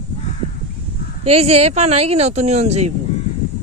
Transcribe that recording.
এই যে পানাই কিনাও তো নিয়ন যাইব।